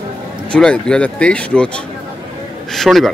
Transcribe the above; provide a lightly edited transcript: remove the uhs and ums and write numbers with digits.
জুলাই 2023 রোজ শনিবার।